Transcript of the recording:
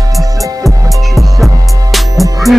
Decepticon 取消。